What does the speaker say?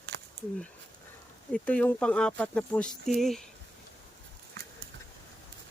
Ito yung pang-apat na poste.